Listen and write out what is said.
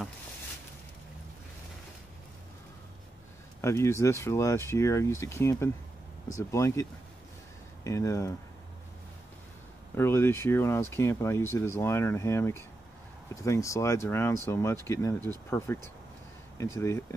I've used this for the last year. I've used it camping as a blanket, and early this year when I was camping, I used it as a liner and a hammock. But the thing slides around so much, getting in it just perfect into the.